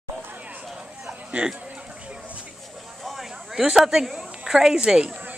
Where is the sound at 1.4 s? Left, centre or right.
Right.